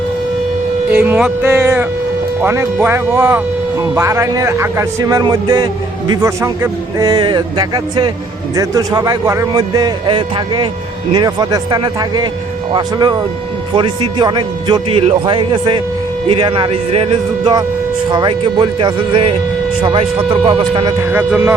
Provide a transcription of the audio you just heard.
এই মুহূর্তে অনেক ভয়াবহ বাহরাইনের আকাশ সীমার মধ্যে বিপদ সংকেত দেখাচ্ছে। যেহেতু সবাই ঘরের মধ্যে থাকে, নিরাপদ স্থানে থাকে। আসলে পরিস্থিতি অনেক জটিল হয়ে গেছে। ইরান আর ইসরায়েলের যুদ্ধ, সবাইকে বলতে আছে যে সবাই সতর্ক অবস্থানে থাকার জন্য।